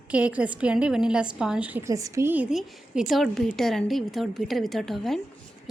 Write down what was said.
Cake recipe అండి, vanilla sponge cake recipe. ఇది without beater అండి, without beater, without oven.